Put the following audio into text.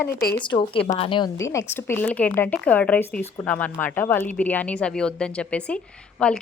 కానీ taste okay, బాగానే ఉంది. నెక్స్ట్ పిల్లలకి ఏంటంటే కర్డ్ రైస్ తీసుకున్నాం అనమాట. వాళ్ళు ఈ బిర్యానీస్ అవి వద్దని చెప్పేసి వాళ్ళకి.